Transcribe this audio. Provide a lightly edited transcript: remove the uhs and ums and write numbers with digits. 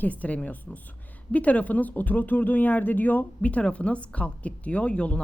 Kestiremiyorsunuz. Bir tarafınız otur oturduğun yerde diyor, bir tarafınız kalk git diyor, yoluna.